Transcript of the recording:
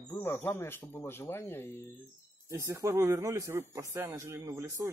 Было, главное, что было желание. И с тех пор вы вернулись, и вы постоянно жили, ну, в лесу?